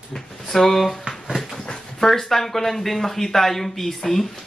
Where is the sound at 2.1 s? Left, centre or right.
Centre.